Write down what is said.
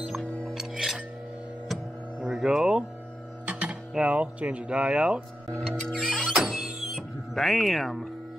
There we go. Now, change the die out. Bam!